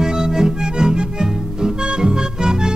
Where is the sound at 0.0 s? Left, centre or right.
Centre.